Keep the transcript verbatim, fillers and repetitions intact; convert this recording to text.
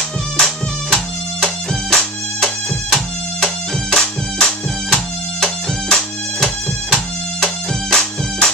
(no speech)